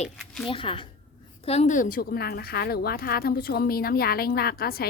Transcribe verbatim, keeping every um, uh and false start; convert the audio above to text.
นี่ค่ะ เครื่องดื่มชูกำลังนะคะ หรือว่าถ้าท่านผู้ชมมีน้ำยาเร่งรากก็ใช้